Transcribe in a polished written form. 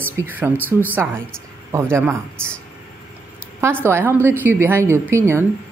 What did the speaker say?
Speak from two sides of their mouths. Pastor, I humbly queue behind your opinion.